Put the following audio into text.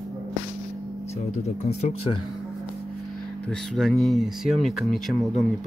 Вся вот эта конструкция. То есть сюда ни съемником, ничем ладом не